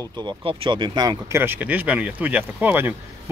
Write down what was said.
Autóval kapcsolatban, mint nálunk a kereskedésben, ugye tudjátok, hol vagyunk.